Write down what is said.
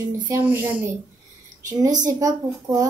Je ne ferme jamais. Je ne sais pas pourquoi.